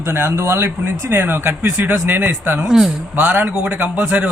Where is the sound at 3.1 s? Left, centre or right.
Right.